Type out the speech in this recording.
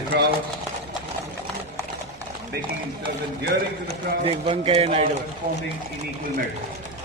Crowds, making himself endearing to the crowd, देख Venkaiah Naidu. Responding in equal measure.